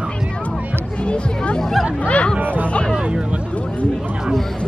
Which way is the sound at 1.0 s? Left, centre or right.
Left.